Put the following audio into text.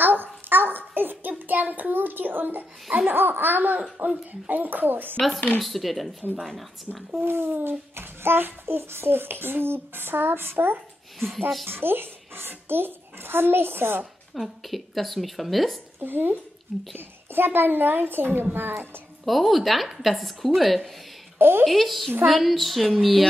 Auch es gibt ja ein Knuti und eine Umarmung und einen Kuss. Was wünschst du dir denn vom Weihnachtsmann? Das ich dich lieb habe, dass ich dich vermisse. Okay, dass du mich vermisst? Mhm. Okay. Ich habe ein 19 gemalt. Oh, danke, das ist cool. Ich wünsche mir,